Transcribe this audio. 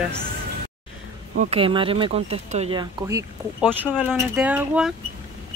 Ok, Mario me contestó ya. Cogí 8 galones de agua.